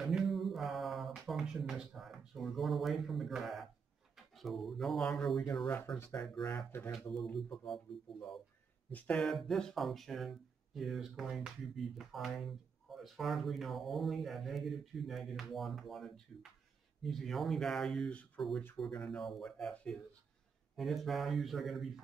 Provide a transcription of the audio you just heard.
A new function this time. So we're going away from the graph. So no longer are we going to reference that graph that had the little loop above, loop below. Instead, this function is going to be defined, as far as we know, only at -2, -1, 1, and 2. These are the only values for which we're going to know what f is. And its values are going to be